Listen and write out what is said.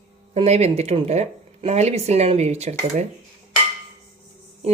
നന്നായി വെന്തിട്ടുണ്ട്. 4 വിസിലിനാണ് വേവിച്ചെടുത്തത്. ഇനി